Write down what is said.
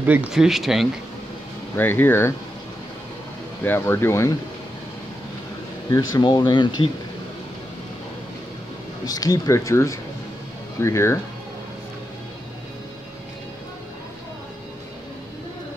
Big fish tank right here that we're doing. Here's some old antique ski pictures through here.